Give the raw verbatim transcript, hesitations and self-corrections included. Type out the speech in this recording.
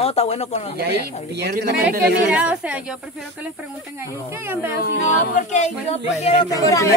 No, está bueno con los Y ahí pierde la Pero es que mira, o sea, yo prefiero que les pregunten a ellos que hayan veo. No, porque yo prefiero que digan.